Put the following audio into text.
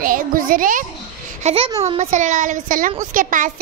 गुजरे। हज़रत मोहम्मद सल्लल्लाहु अलैहि वसल्लम उसके पास।